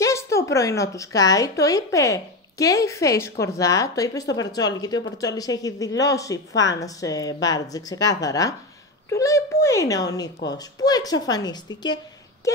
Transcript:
Και στο πρωινό του Sky το είπε και η Φέη Σκορδά, το είπε στο Παρτσόλη, γιατί ο Παρτσόλης έχει δηλώσει φάνας Μπάρτζη ξεκάθαρα. Του λέει πού είναι ο Νίκος, πού εξαφανίστηκε; Και